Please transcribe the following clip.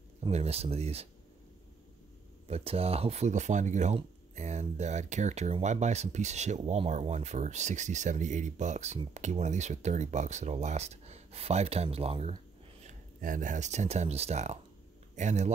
I'm going to miss some of these. But hopefully they'll find a good home and add character. And why buy some piece of shit Walmart one for 60, 70, 80 bucks and get one of these for 30 bucks? It'll last 5 times longer and it has 10 times the style. And they